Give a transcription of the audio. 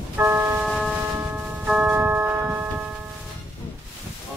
(no speech)